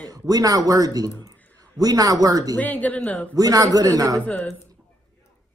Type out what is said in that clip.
We not worthy. We not worthy. We ain't good enough. We not good enough.